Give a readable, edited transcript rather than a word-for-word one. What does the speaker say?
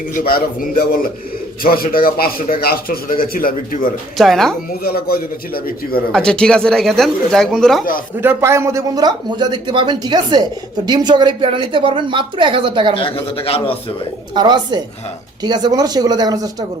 কিন্তু বাইরে ফোন দেওয়া বললে 600 টাকা, 500 টাকা, 800 টাকা চিলা বিক্রি করে। চায় না? মোজালা কয়জনে চিলা বিক্রি করে ভাই? আচ্ছা ঠিক আছে, রেখে দেন। যাই হোক বন্ধুরা, দুইটার পায়ের মধ্যে বন্ধুরা মোজা দেখতে পাবেন, ঠিক আছে? তো ডিম সহকারে পেয়ারা নিতে পারবেন মাত্র 1000 টাকার মধ্যে। 1000 টাকা। আরো আছে ভাই। আরো আছে? হ্যাঁ। ঠিক আছে বন্ধুরা, সেগুলো দেখানোর চেষ্টা করবো।